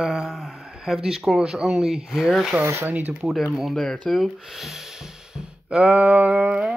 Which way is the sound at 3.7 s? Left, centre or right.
Centre.